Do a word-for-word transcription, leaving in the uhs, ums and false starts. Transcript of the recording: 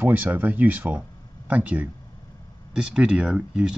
voiceover useful. Thank you. This video used